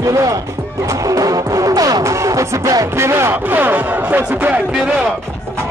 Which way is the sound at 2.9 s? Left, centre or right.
Right.